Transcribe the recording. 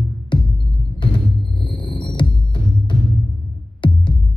(no speech)